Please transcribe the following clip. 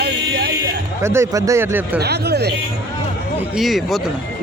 పెద్ద పెద్ద ఎట్లా చెప్తారు? ఇవి పోతున్నా.